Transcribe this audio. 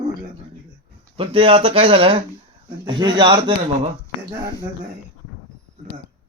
म्हटलं म्हटलं. पण ते आता काय झालंय, हे जे अर्थ आहे ना बाबा, त्याचा अर्थ काय? बरं.